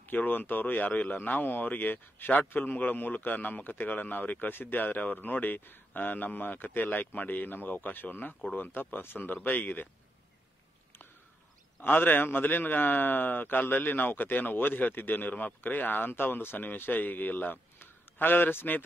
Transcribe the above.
ಕೇಳುವಂಥವ್ರು ಯಾರೂ ಇಲ್ಲ. ನಾವು ಅವರಿಗೆ ಶಾರ್ಟ್ ಫಿಲ್ಮ್ಗಳ ಮೂಲಕ ನಮ್ಮ ಕತೆಗಳನ್ನು ಅವ್ರಿಗೆ ಕಳಿಸಿದ್ದೇ ಆದರೆ ಅವರು ನೋಡಿ ನಮ್ಮ ಕತೆ ಲೈಕ್ ಮಾಡಿ ನಮಗೆ ಅವಕಾಶವನ್ನು ಕೊಡುವಂಥ ಸಂದರ್ಭ ಈಗಿದೆ. ಆದರೆ ಮೊದಲಿನ ಕಾಲದಲ್ಲಿ ನಾವು ಕಥೆಯನ್ನು ಓದಿ ಹೇಳ್ತಿದ್ದೇವೆ ನಿರ್ಮಾಪಕರೇ, ಅಂಥ ಒಂದು ಸನ್ನಿವೇಶ ಈಗ ಇಲ್ಲ. ಹಾಗಾದರೆ ಸ್ನೇಹಿತರೆ.